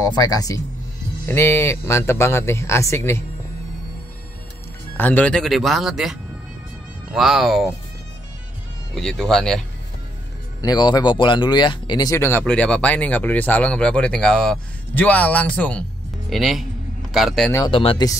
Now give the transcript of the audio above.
Ofai kasih. Ini mantep banget nih, asik nih. Androidnya gede banget ya. Wow. Puji Tuhan ya. Ini Ko Ofai bawa pulang dulu ya. Ini sih udah nggak perlu diapa-apain nih, nggak perlu di salon, nggak perlu apa, udah tinggal jual langsung. Ini kartennya otomatis.